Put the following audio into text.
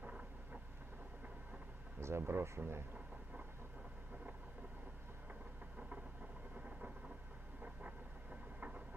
Заброшенная.